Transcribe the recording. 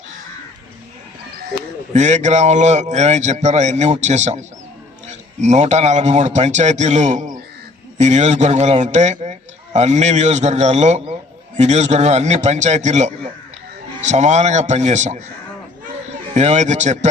ఏ గ్రామంలో ఏమేమి చెప్పారో అవన్నీ కూడా చేశాం. 143 పంచాయతీలు ఈ నియోజకవర్గంలో ఉంటే అన్ని నియోజకవర్గాల్లో, ఈ నియోజకవర్గంలో అన్ని పంచాయతీల్లో సమానంగా పనిచేసాం. ఏమైతే చెప్పారో.